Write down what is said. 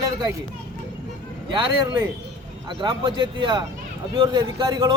ಒಳ್ಳೆಯದಕ್ಕಾಗಿ ಯಾರೇ ಇರಲಿ, ಆ ಗ್ರಾಮ ಪಂಚಾಯತಿಯ ಅಭಿವೃದ್ಧಿ ಅಧಿಕಾರಿಗಳು.